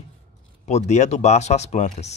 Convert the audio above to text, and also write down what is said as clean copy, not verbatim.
poder adubar suas plantas.